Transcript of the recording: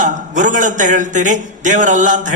ಗುರುಗಳಂತ ಹೇಳ್ತೀರಿ, ದೇವರಲ್ಲ ಅಂತ.